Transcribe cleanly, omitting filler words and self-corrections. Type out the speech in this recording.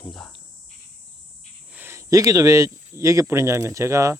여기도 왜 여기 뿌리냐면 제가